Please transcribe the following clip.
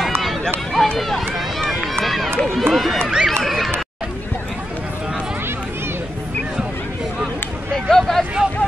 Okay, go guys, go, go.